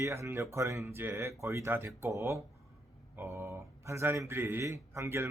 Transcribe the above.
한 역할은 이제 거의 다 됐고, 판사님들이 판결.